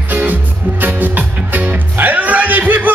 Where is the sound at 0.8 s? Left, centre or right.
Right.